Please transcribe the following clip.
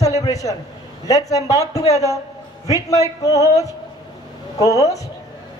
Celebration. Let's embark together with my co-host.